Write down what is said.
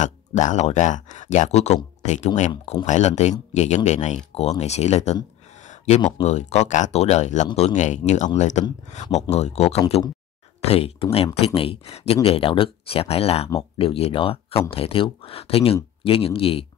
Đã lòi ra và cuối cùng thì chúng em cũng phải lên tiếng về vấn đề này của nghệ sĩ Lê Tín. Với một người có cả tuổi đời lẫn tuổi nghề như ông Lê Tín, một người của công chúng, thì chúng em thiết nghĩ vấn đề đạo đức sẽ phải là một điều gì đó không thể thiếu. Thế nhưng với những gì